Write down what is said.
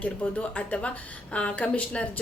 ಆಗಿರ್ಬೋದು ಅಥವಾ ಕಮಿಷನರ್.